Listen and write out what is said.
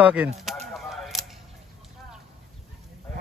Akin.